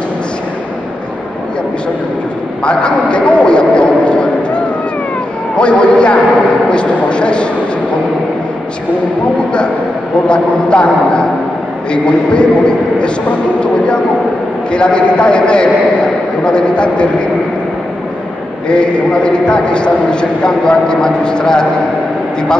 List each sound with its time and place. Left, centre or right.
2.6 s a sound: left
5.6 s a man's voice: left
10.2 s a man's voice: left
14.7 s a man's voice: left
18.7 s a man's voice: left